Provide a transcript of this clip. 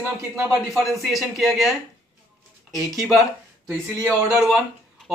कितना बार डिफरेंशिएशन किया गया है? एक ही बार, तो इसीलिए ऑर्डर 1।